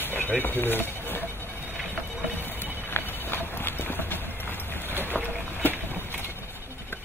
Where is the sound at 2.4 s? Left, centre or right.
Left.